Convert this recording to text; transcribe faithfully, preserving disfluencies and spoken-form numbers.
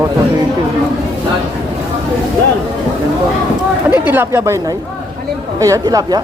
two twenty. Ganda. Ano yung tilapia ba yun, Nay? Alin po? Ayan, tilapia.